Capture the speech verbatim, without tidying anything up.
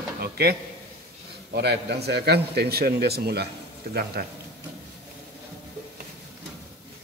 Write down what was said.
Okey. Alright, dan saya akan tension dia semula, tegangkan.